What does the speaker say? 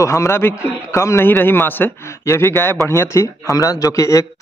तो हमरा भी कम नहीं रही माँ से, ये भी गाय बढ़िया थी हमरा, जो कि एक।